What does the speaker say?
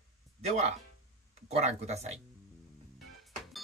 では、ご覧ください。